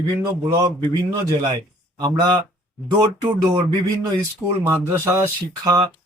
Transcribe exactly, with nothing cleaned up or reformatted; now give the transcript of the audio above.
বিভিন্ন ব্লক, বিভিন্ন জেলায় আমরা ডোর টু ডোর বিভিন্ন স্কুল, মাদ্রাসা, শিক্ষা।